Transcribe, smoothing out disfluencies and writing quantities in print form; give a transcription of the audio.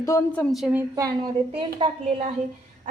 2 चमचे मी पॅनमध्ये तेल टाकलेलं आहे.